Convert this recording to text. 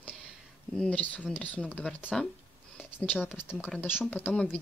Нарисован рисунок дворца. Сначала простым карандашом, потом обведен.